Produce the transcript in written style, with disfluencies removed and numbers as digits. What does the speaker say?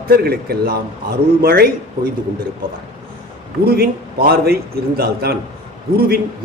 பக்தர்களுக்கெல்லாம் அருள்மழை பொழிந்து கொண்டிருப்பவர். குருவின் பார்வை இருந்தால்தான் குருவின்